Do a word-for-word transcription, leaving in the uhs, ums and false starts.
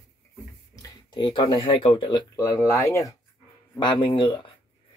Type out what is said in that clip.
Thì con này hai cầu trợ lực là lái nha, ba mươi ngựa.